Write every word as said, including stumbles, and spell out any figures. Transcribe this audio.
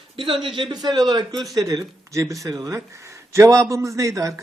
Biz önce cebirsel olarak gösterelim. Cebirsel olarak. Cevabımız neydi arkadaşlar?